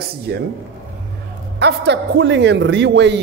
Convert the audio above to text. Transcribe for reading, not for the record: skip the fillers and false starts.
Oxygen. After cooling and reweighing.